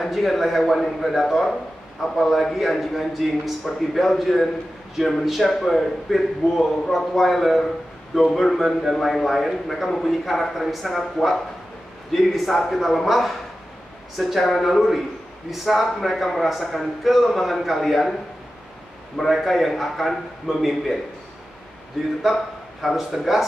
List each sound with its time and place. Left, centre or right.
0.0 s a man's voice: centre
19.1 s a man's voice: centre
22.2 s speech: centre